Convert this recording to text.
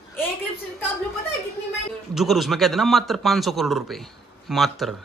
एक लिपस्टिक का ब्लू पता है कितनी महंगी? जुकर उसमें कहते ना मात्र 500 करोड़ रुपए मात्र।